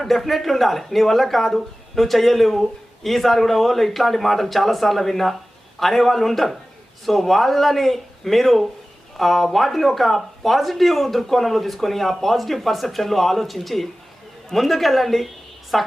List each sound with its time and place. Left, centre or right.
0.0 s speech: centre